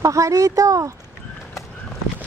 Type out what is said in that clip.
Pajarito.